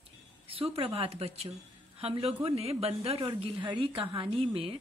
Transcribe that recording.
सुप्रभात बच्चों, हम लोगों ने बंदर और गिलहरी कहानी में।